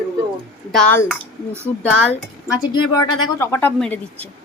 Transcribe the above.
ডাল, মুসুর ডাল, মাছের ডিমের পরোটা দেখো টপাটপ মেরে দিচ্ছে।